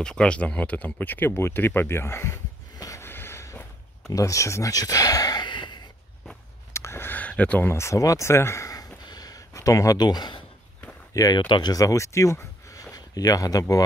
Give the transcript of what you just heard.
В каждом вот этом пучке будет 3 побега. Дальше, значит, это у нас овация. В том году я ее также загустил. Ягода была.